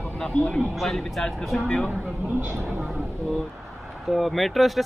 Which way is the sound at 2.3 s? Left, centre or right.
Right.